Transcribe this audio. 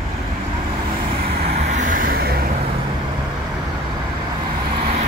(no speech)